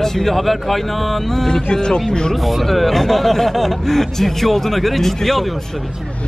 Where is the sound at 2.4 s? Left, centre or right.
Centre.